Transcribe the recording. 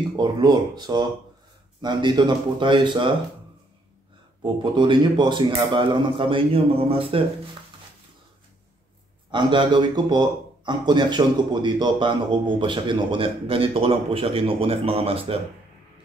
Or lure. So, nandito na po tayo sa puputulin nyo po, singhaba lang ng kamay nyo, mga master. Ang gagawin ko po, ang connection ko po dito, paano ko po ba siya kinokonect? Ganito ko lang po siya kinokonect, mga master.